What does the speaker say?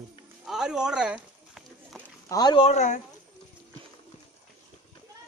ആരും ഓടറേ, ആരും ഓടറേ.